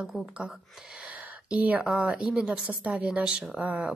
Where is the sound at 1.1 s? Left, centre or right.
Right.